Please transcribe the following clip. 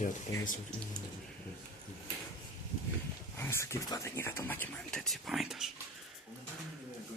Ja tutaj nie są inne. Ale Skirbladek nie wiadomo jakie mają intencje, pamiętasz?